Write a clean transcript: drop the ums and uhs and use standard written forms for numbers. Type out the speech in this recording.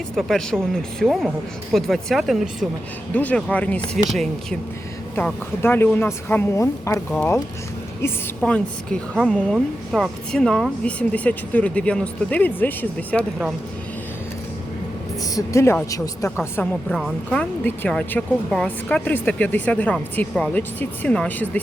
1.07 по 20.07. Дуже гарні, свіженькі. Так, далі у нас хамон аргал. Іспанський хамон. Так, ціна 84,99 за 60 грам. Теляча ось така самобранка, дитяча ковбаска, 350 грам в цій паличці, ціна.